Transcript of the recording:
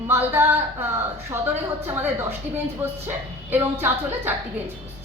মালদা সদরে হচ্ছে আমাদের 10টি বেঞ্চ বসছে এবং চাঁচলে 4টি বেঞ্চ বসছে।